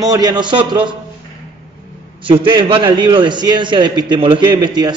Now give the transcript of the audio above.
Memoria nosotros, si ustedes van al libro de Ciencia de Epistemología e Investigación,